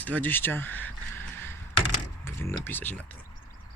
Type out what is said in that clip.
20. Powinno pisać na to.